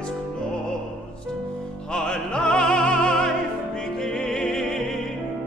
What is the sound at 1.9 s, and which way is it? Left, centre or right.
Music, centre.